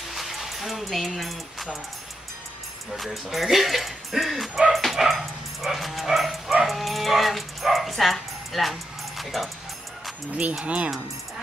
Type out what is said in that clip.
Anong name ng sauce? Burger sauce. Burger. Isa lang. Ikaw. The ham.